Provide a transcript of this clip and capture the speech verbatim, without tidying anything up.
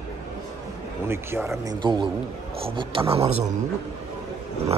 O'n ikki yarim ming dollar. U Cobaltdan ham arzonmi? Nima?